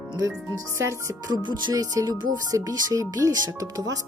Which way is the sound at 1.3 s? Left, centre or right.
Right.